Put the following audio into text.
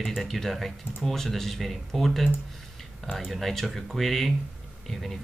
That you're directing for. So this is very important. Your nature of your query, even if